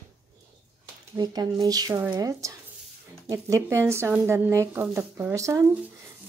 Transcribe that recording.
We can measure it. It depends on the neck of the person.